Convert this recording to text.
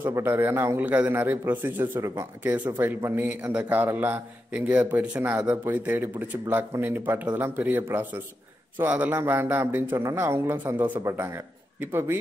சந்தோஷப்பட்டார். ஏன்னா அவங்களுக்கு அது நிறைய ப்ரொசீஜர்ஸ் இருக்கும். கேஸு ஃபைல் பண்ணி அந்த காரெல்லாம் எங்கேயாவது போயிடுச்சுன்னா அதை போய் தேடி பிடிச்சி பிளாக் பண்ணி நிப்பாட்டுறதெல்லாம் பெரிய ப்ராசஸ். ஸோ அதெல்லாம் வேண்டாம் அப்படின்னு சொன்னோன்னா அவங்களும் சந்தோஷப்பட்டாங்க. இப்போ.